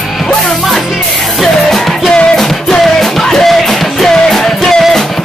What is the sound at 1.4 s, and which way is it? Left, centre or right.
Music, centre.